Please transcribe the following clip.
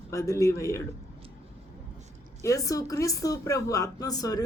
బదిలీ అయ్యాడు. యేసుక్రీస్తు ప్రభు ఆత్మస్వరూప.